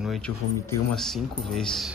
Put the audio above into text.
Noite eu vomitei umas 5 vezes.